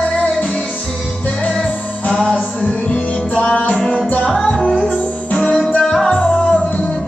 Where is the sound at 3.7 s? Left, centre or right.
Centre.